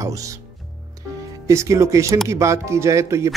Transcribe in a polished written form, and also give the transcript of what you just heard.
House. इसकी location की बात की जाए तो ये।